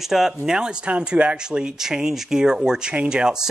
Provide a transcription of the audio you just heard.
Up. Now it's time to actually change gear or change out.